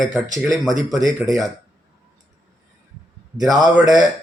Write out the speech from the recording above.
கட்சிகளை மதிப்பதே கிடையாது. திராவிட